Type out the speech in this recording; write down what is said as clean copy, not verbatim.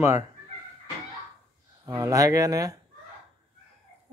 Mar. Oh, lahai ke ne.